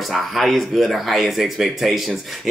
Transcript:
Our highest good and highest expectations.